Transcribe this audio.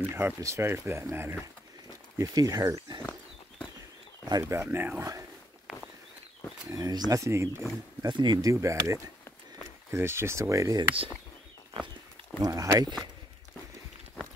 Harpers Ferry for that matter, your feet hurt right about now. And there's nothing you can do about it, because it's just the way it is. You want to hike?